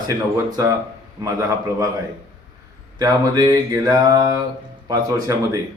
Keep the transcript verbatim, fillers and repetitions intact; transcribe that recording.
चारशे नव्वदचा माझा हा प्रभाग आहे. त्यामध्ये गेल्या पाच वर्षामध्ये.